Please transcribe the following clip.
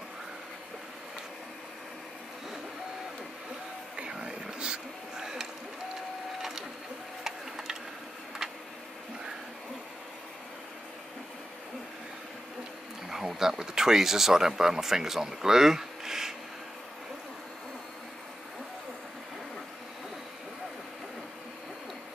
Okay, let's hold that with the tweezers so I don't burn my fingers on the glue.